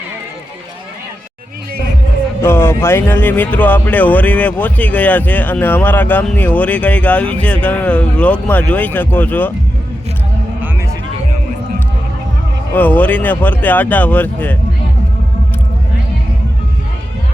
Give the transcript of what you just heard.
તો ફાઇનલી મિત્રો, આપણે હોરીવે પહોંચી ગયા છે અને અમારા ગામની હોરી કંઈક આવી છે, તમે વ્લોગમાં જોઈ શકો છો. હોરીને ફરતે આટા ફરશે.